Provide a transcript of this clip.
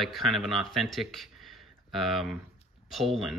Like kind of an authentic Poland.